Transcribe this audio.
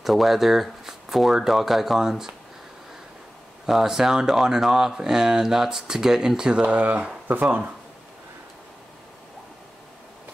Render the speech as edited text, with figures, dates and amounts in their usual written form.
The weather, 4 dock icons, sound on and off, and that's to get into the phone.